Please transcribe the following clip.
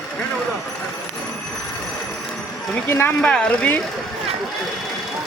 তুমি কি নামবা রবি?